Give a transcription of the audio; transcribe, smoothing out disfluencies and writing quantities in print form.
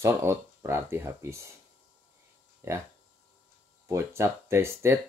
Sold out berarti habis ya. Bocap Daystate.